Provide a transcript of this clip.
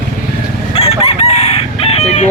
Tig.